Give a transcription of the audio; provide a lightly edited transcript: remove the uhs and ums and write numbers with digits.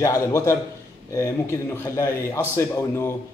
على الوتر، ممكن انه خلاه يعصب أو انه.